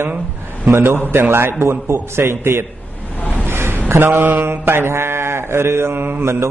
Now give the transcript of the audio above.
ងមនុស្សទាំងឡាយ4ពួកផ្សេងទៀត។ ក្នុងបញ្ហារឿងមនុស្ស។